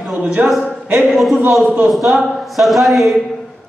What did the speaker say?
Olacağız. Hem 30 Ağustos'ta Sakarya'yı